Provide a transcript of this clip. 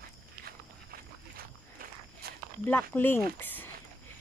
Black Lynx.